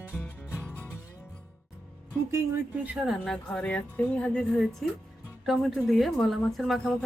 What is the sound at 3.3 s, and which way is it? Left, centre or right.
Speech, centre.